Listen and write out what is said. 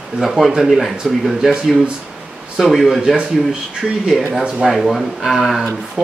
There's a point on the line, so we will just use 3 here, that's y1, and 4.